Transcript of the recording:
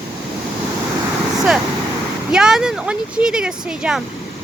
Yarın 12'yi de göstereceğim.